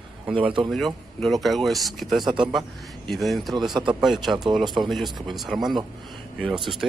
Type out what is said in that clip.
¿Dónde va el tornillo? Yo lo que hago es quitar esta tapa y dentro de esta tapa echar todos los tornillos que voy desarmando. Pero si ustedes